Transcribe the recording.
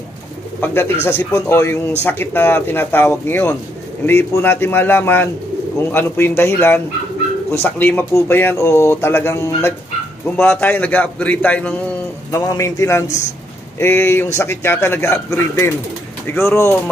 Pagdating sa sipon o yung sakit na tinatawag ngayon. Hindi po natin malaman kung ano po yung dahilan, kung sa klima po ba yan o talagang kung ba tayo nag-upgrade tayo ng mga maintenance, eh yung sakit yata nag-upgrade din. Siguro.